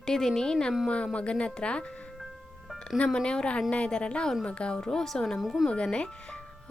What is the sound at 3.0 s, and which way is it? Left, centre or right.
Speech, centre.